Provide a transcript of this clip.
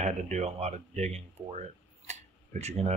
I had to do a lot of digging for it. But you're going to